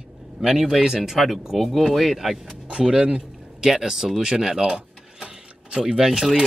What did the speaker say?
Many ways and try to Google it, I couldn't get a solution at all. So eventually